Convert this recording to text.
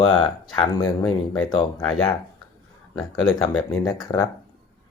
ว่าชานเมืองไม่มีใบตองหายาก นะก็เลยทำแบบนี้นะครับ